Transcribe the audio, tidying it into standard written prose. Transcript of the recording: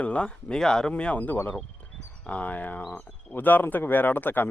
எல்லாம் மிக அருமையாக வந்து வளரும். உதாரணத்துக்கு வேறு இடத்த.